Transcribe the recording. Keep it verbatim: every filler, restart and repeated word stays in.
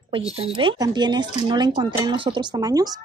Cuellito en V. También esta no la encontré en los otros tamaños.